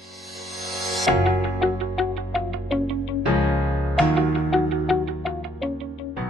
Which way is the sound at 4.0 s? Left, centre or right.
Centre.